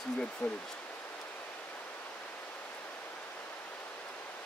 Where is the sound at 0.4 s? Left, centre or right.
Centre.